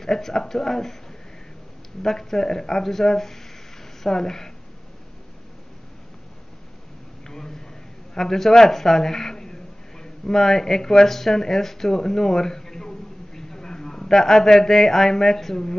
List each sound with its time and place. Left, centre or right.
0.0 s speech: centre
2.0 s speech: centre
7.2 s a sound: centre
10.4 s speech: centre